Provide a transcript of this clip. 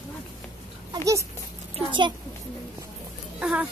A gdzie jest picie? Aha.